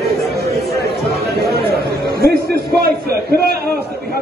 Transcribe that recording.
Mr. Spicer, could I ask that we have